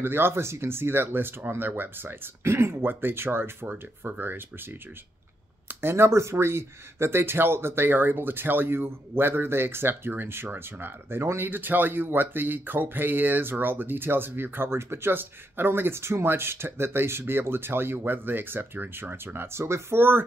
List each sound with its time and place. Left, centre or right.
0.0 s speech: right